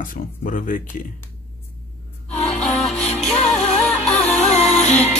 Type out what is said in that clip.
Bora ver aqui.